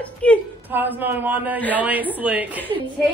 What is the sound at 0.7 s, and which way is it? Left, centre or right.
Speech, centre.